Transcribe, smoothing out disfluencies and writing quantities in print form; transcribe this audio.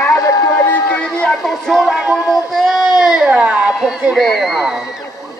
Avec Noël Kelly, attention la remontée pour Kléber.